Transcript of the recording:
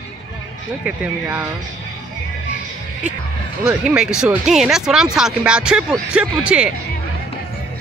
Look at them, y'all. Look, he making sure again. That's what I'm talking about. Triple, triple check.